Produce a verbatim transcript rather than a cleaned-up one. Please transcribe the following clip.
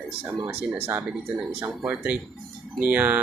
Sa mga sinasabi dito ng isang portrait ni uh,